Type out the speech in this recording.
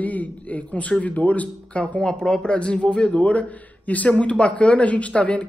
Com servidores, com a própria desenvolvedora. Isso é muito bacana, a gente está vendo.